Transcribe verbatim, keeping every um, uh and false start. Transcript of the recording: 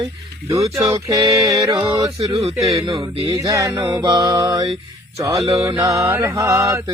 দু চোখের অশ্রুতে নদী যেন বয়। চলনার হাত।